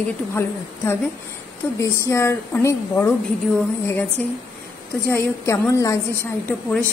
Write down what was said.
একটু ভালো রাখতে হবে। তো বেশি আর অনেক বড় ভিডিও হয়ে গেছে। তো যাই হোক, কেমন লাগছে শাড়িটা পরে?